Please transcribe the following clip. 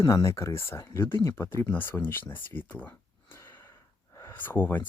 Людина не криса, людині потрібно сонячне світло. В схованці.